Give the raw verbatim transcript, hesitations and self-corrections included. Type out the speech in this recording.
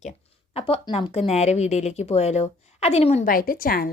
അപ്പോൾ നമുക്ക് നേരെ വീഡിയോയിലേക്ക് പോയാലോ? അതിനു മുൻപായിട്ട് ചാനൽ.